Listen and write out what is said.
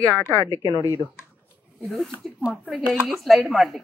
ಆಟ ಆಡ್ಲಿಕ್ಕೆ ನೋಡಿ, ಇದು ಚಿಕ್ಕ ಚಿಕ್ಕ ಮಕ್ಕಳಿಗೆ ಇಲ್ಲಿ ಸ್ಲೈಡ್ ಮಾಡ್ಲಿಕ್ಕೆ.